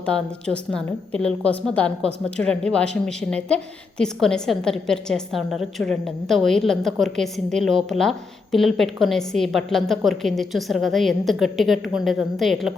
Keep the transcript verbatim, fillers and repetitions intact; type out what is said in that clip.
ఉంది చూస్తున్నాను, పిల్లల కోసమో దానికోసమో. చూడండి, వాషింగ్ మిషన్ అయితే తీసుకొనేసి అంతా రిపేర్ చేస్తూ ఉన్నారు. చూడండి, అంత వైర్లు అంతా కొరికేసింది లోపల, పిల్లలు పెట్టుకొనేసి బట్టలంతా కొరికింది. చూసారు కదా, ఎంత గట్టి గట్టిగా ఉండేదంతా ఎట్లా.